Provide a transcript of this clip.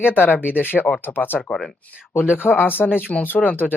তারা বিদেশে অর্থ পাচার করেন। উল্লেখ্য, আহসান এইচ মনসুর আন্তর্জাতিক।